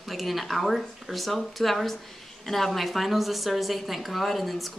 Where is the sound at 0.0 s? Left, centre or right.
Centre.